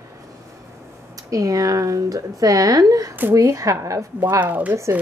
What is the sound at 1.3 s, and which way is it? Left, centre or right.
Speech, right.